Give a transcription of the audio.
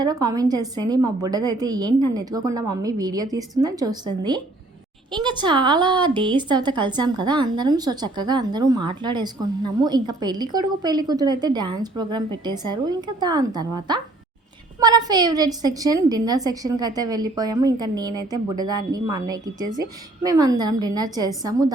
Comment చేస్తేనే మా బుడ్డదైతే ఏంటి నన్ను ఎత్తుకోకుండా మమ్మీ వీడియో తీస్తుందని చూస్తుంది. ఇంకా చాలా డేస్ తర్వాత కలిసాం కదా అందరం. సో చక్కగా అందరూ మాట్లాడేసుకుంటున్నాము. ఇంకా పెళ్లి కొడుకు పెళ్లి కూతురు అయితే డ్యాన్స్ ప్రోగ్రామ్ పెట్టేశారు. ఇంకా దాని తర్వాత మన favourite section dinner సెక్షన్కి అయితే వెళ్ళిపోయాము. ఇంకా నేనైతే బుడ్డదాన్ని మా అన్నయ్యకి ఇచ్చేసి మేమందరం డిన్నర్ చేస్తాము.